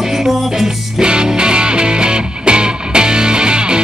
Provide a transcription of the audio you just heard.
Him off to school.